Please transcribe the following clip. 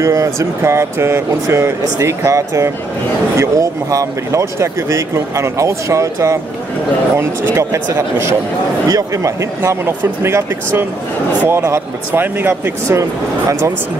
Für SIM-Karte und für SD-Karte. Hier oben haben wir die Lautstärkeregelung, An- und Ausschalter und ich glaube, Headset hatten wir schon. Wie auch immer, hinten haben wir noch 5 Megapixel, vorne hatten wir 2 Megapixel. Ansonsten